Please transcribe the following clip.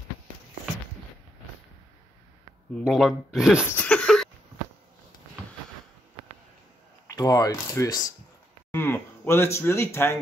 Bye, peace. Well, it's really tangy.